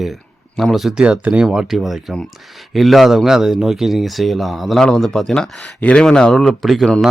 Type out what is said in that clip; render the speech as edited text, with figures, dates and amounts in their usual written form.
நம்மளை சுற்றி அத்தனையும் வாட்டி வதைக்கும். இல்லாதவங்க அதை நோக்கி நீங்கள் செய்யலாம். அதனால் வந்து பார்த்திங்கன்னா இறைவனை அருளை பிடிக்கணும்னா.